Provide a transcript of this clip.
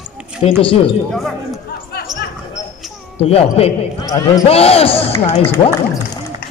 10 to shoot. Tuliao, pick. And reverse. Nice one.